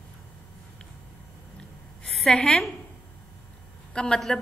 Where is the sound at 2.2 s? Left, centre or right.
Centre.